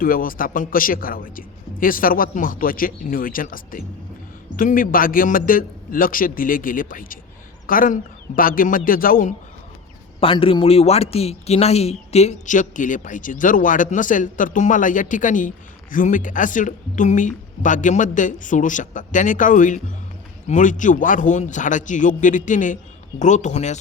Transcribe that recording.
व्यवस्थापन कसे करावायचे हे सर्वात महत्त्वाचे नियोजन असते. तुम्ही बागेमध्ये लक्ष दिले गेले पाहिजे, कारण बागेमध्ये जाऊन पांढरी मुळी वाढती की नाही ते चेक केले पाहिजे. जर वाढत नसेल तर तुम्हाला या ठिकाणी ह्युमिक ॲसिड तुम्ही बागेमध्ये सोडू शकता. त्याने काय होईल, मुळीची वाढ होऊन झाडाची योग्य रीतीने ग्रोथ होण्यास.